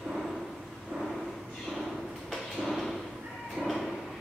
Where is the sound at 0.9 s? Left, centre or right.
Centre.